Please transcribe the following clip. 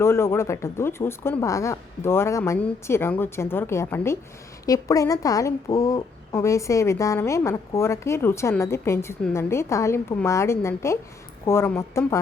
లోలో కూడా పెట్టద్దు, చూసుకొని బాగా దోరగా మంచి రంగు వచ్చేంత వరకు వేపండి. ఎప్పుడైనా తాలింపు వేసే విధానమే మన కూరకి రుచి అన్నది పెంచుతుందండి. తాలింపు మాడిందంటే కూర మొత్తం.